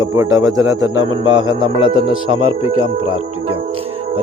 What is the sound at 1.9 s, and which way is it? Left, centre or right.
Speech, right.